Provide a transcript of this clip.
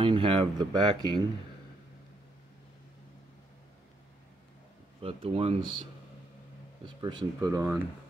Mine have the backing, but the ones this person put on